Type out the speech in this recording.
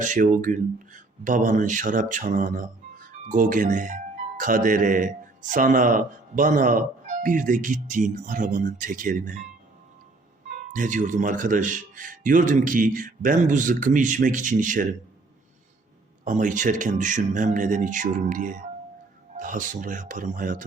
Şey o gün babanın şarap çanağına, Gauguin'e, kadere, sana, bana, bir de gittiğin arabanın tekerine. Ne diyordum arkadaş? Diyordum ki ben bu zıkkımı içmek için içerim. Ama içerken düşünmem neden içiyorum diye. Daha sonra yaparım hayatın.